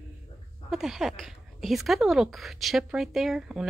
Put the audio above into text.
What the heck? He's got a little chip right there.